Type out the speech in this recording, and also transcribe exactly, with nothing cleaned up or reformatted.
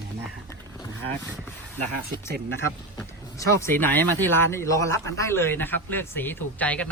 นะฮะนะฮะ นะฮะสิบเซนนะครับ ชอบสีไหนมาที่ร้านนี่รอรับกันได้เลยนะครับ เลือกสีถูกใจกัน